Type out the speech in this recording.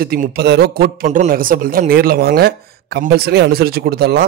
30,000 ரூபா கோட் பண்ணுறோம். நெகசபிள் தான். நேரில் வாங்க, கம்பல்சரி அனுசரித்து கொடுத்துடலாம்.